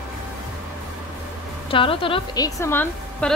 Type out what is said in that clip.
चारों तरफ एक समान परत।